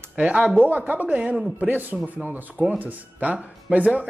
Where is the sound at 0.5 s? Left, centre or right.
Right.